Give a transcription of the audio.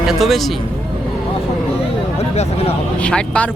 এত বেশি? 60 পার।